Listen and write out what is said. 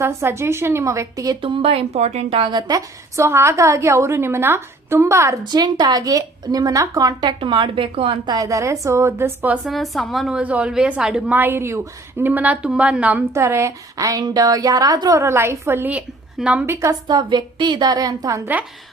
Suggestion ನಿಮ್ಮ ವ್ಯಕ್ತಿಗೆ ತುಂಬಾ ಇಂಪಾರ್ಟೆಂಟ್ ಆಗತ್ತೆ. ಸೊ ಹಾಗಾಗಿ ಅವರು ನಿಮ್ಮನ್ನ ತುಂಬಾ ಅರ್ಜೆಂಟ್ ಆಗಿ ನಿಮ್ಮನ್ನ ಕಾಂಟ್ಯಾಕ್ಟ್ ಮಾಡಬೇಕು ಅಂತ ಇದ್ದಾರೆ. So this person is someone who is always admire you. ನಿಮ್ಮನ್ನ ತುಂಬಾ ನಂಬ್ತಾರೆ. ಅಂಡ್ ಯಾರಾದ್ರೂ ಅವರ ಲೈಫಲ್ಲಿ ನಂಬಿಕಸ್ಥ ವ್ಯಕ್ತಿ ಇದ್ದಾರೆ ಅಂತ ಅಂದ್ರೆ.